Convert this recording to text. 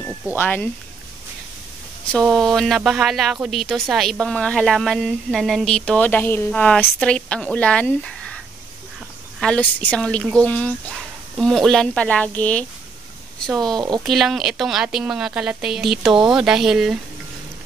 Upuan. So, nabahala ako dito sa ibang mga halaman na nandito dahil straight ang ulan. Halos isang linggong umuulan palagi. So, okay lang itong ating mga kalateya dito dahil